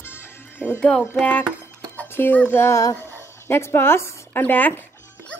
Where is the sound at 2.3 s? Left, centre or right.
Left.